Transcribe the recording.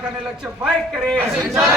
నిర్లక్ష్య వైఖరి.